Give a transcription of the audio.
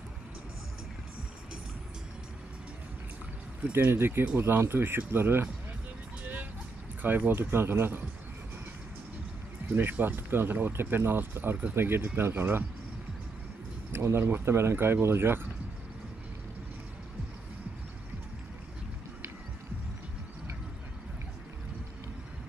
Bu denizdeki uzantı ışıkları kaybolduktan sonra, güneş battıktan sonra, o tepenin arkasına girdikten sonra onlar muhtemelen kaybolacak.